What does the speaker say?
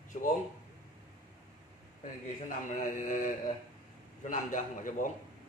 Số 4. Ghi số 5, số 5 cho, không phải số 4.